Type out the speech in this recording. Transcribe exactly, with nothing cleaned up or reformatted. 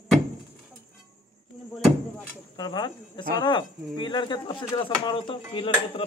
प्रभात Saurabh, pillar के तरफ से जरा सा मारो तो, पिलर के तरफ।